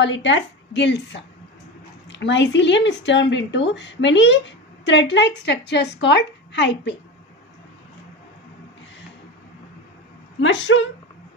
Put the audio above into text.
It as gills. Mycelium is turned into many thread-like structures called hyphae. Mushroom.